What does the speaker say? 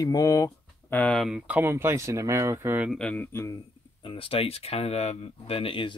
More commonplace in America and the States, Canada, than it is.